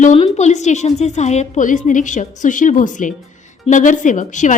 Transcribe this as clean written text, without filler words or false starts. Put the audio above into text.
Lonand police स्टेशनचे सहाय्यक police निरीक्षक सुशील भोसले, नगरसेवक शिवाजी.